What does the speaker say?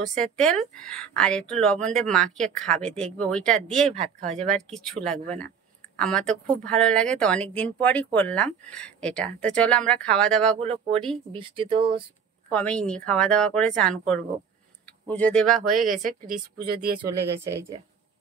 সর্ষের তেল আর একটু লবণ দিয়ে মাখিয়ে খাবে, দেখবে ওইটা দিয়েই ভাত খাওয়া যাবে, আর কিচ্ছু লাগবে না। আমার তো খুব ভালো লাগে, তো অনেক দিন পরই করলাম এটা। তো চলো আমরা খাওয়া দাওয়াগুলো করি, বৃষ্টি তো কমেইনি, খাওয়া দাওয়া করে চান করব। পুজো দেওয়া হয়ে গেছে, ক্রিস পুজো দিয়ে চলে গেছে এই যে।